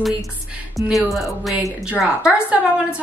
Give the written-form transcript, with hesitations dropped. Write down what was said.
Week's new wig drop. First up, I want to talk